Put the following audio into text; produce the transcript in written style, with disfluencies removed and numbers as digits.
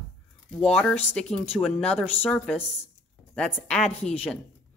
Water sticking to another surface, that's adhesion.